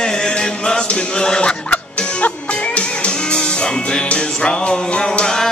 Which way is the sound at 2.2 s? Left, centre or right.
Left.